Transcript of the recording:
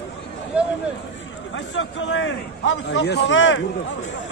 Aj Sokole! Ajmo Sokole!